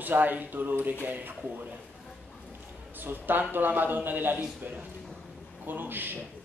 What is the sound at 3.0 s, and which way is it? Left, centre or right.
Speech, right.